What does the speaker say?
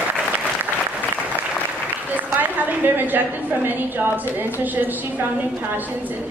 Despite having been rejected from many jobs and internships, she found new passions in